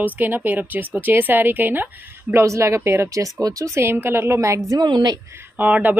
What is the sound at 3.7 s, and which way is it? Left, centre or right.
Speech, right.